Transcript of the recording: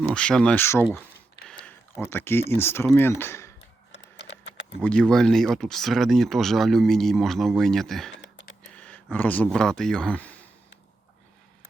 Ну, ще знайшов отакий інструмент будівельний. Отут всередині теж алюміній можна вийняти, розібрати його.